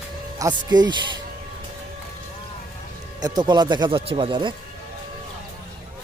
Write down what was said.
আজকেই এত কলা দেখা যাচ্ছে বাজারে।